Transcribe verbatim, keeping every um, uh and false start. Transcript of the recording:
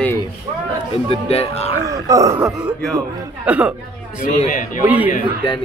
In the den. Yo. Yo, man, yo, man. The Denny.